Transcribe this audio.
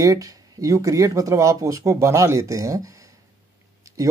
You create मतलब आप उसको बना लेते हैं।